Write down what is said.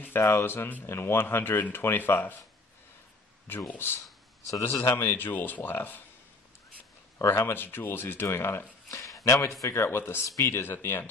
1,125 joules. So this is how many joules we'll have, or how much joules he's doing on it. Now we have to figure out what the speed is at the end.